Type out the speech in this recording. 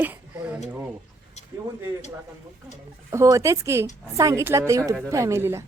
आणि हो. हो, तेच की सांगितलं आता युट्यूब फॅमिलीला.